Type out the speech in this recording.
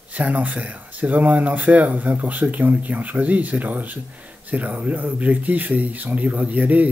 C'est un enfer. C'est vraiment un enfer, enfin, pour ceux qui ont choisi, c'est leur objectif et ils sont libres d'y aller.